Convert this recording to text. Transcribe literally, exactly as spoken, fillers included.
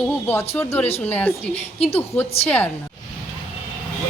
বহু বছর ধরে শুনে আসছি, কিন্তু হচ্ছে আর না।